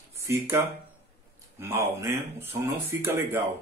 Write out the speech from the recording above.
fica mal, né? O som não fica legal.